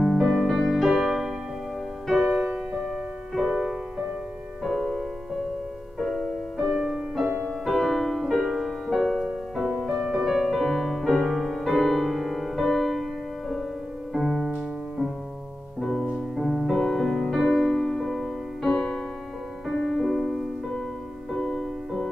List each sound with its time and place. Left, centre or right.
0.0 s music: centre
14.1 s music: centre
18.7 s music: centre
19.7 s music: centre